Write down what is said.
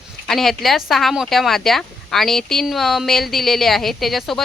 आणि ह्यातल्या सहा मोठ्या माद्या आणि तीन मेल दिलेले आहेत त्याच्यासोबत.